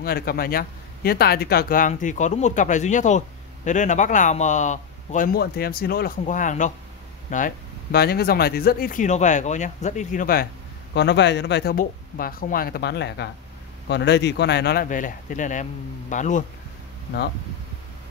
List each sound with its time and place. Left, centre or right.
0.0 s speech: left